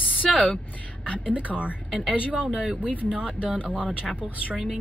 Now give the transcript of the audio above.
So I'm in the car, and as you all know, we've not done a lot of chapel streaming.